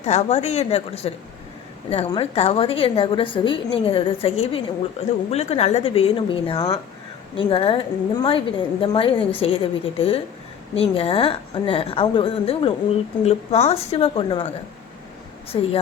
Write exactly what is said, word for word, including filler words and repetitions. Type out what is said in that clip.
தவறே இருந்தால் கூட சரி, நம்ம தவறே இருந்தால் கூட சரி, நீங்கள் அதை செய்யவே உங்களுக்கு வந்து உங்களுக்கு நல்லது வேணும் அப்படின்னா நீங்கள் இந்த மாதிரி இந்த மாதிரி நீங்கள் செய்யறதை விட்டுட்டு நீங்கள் என்ன அவங்க வந்து உங்களை உங்களுக்கு உங்களுக்கு பாசிட்டிவாக கொண்டு வாங்க, சரியா?